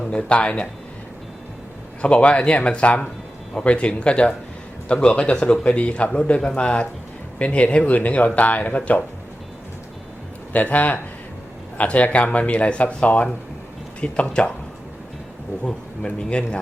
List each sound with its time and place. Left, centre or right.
0.1 s a man's voice: centre
2.0 s a man's voice: centre
10.5 s a man's voice: left
15.6 s a man's voice: centre